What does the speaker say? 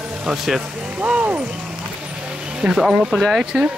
Oh shit. Wow. Ligt het allemaal op een rijtje?